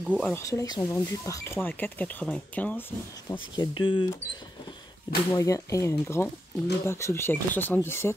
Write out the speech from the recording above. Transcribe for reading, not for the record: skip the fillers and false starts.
Alors ceux-là, ils sont vendus par 3 à 4,95. Je pense qu'il y a deux moyens et un grand. Le bac, celui-ci à 2,77.